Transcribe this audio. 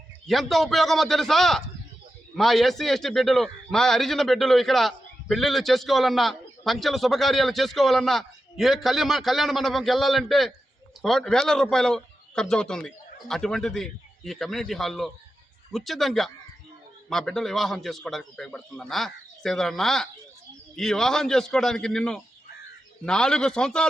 ఎంత ఉపయోగమో తెలుసా? మా ఎస్సీ ఎస్టీ బిడ్డలు, మా హరిజన బిడ్డలు ఇక్కడ పెళ్ళిళ్ళు చేసుకోవాలన్నా, ఫంక్షన్లు శుభకార్యాలు చేసుకోవాలన్నా, ఏ కళ్యాణ మండపంకి వెళ్ళాలంటే వేల రూపాయలు ఖర్చు అవుతుంది. అటువంటిది ఈ కమ్యూనిటీ హాల్లో ఉచితంగా మా బిడ్డలు వివాహం చేసుకోవడానికి ఉపయోగపడుతుందన్నా. శ్రీధరన్నా, ఈ వివాహం చేసుకోవడానికి నిన్ను 4 సంవత్సరాలు.